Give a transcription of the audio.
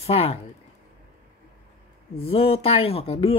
Phải giơ tay hoặc là đưa.